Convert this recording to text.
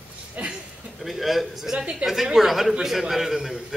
I mean, I think we're 100% better than